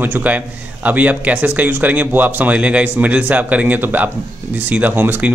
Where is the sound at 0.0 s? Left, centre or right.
Right.